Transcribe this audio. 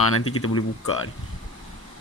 Nanti kita boleh buka ni.